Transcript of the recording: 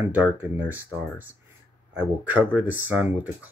Darken their stars. I will cover the sun with a